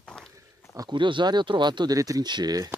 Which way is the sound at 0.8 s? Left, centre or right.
Right.